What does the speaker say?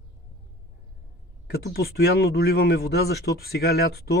Като постоянно доливаме вода, защото сега лятото.